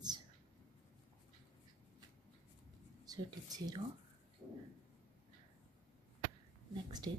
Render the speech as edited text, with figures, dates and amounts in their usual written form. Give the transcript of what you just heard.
So it is 0. Next is